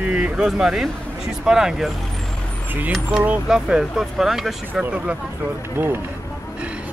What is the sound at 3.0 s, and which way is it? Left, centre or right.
Speech, right.